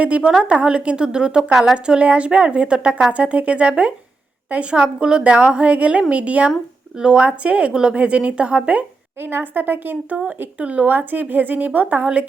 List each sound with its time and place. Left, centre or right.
0.0 s a woman's voice: right
4.8 s speech: centre
9.2 s speech: right
10.6 s a woman's voice: right